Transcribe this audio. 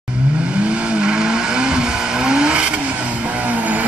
(no speech)